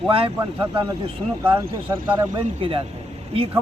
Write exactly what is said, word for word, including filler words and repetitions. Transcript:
કોઈ પણ થતા નથી. શું કારણથી સરકારે બંધ કર્યા છે એ ખબર.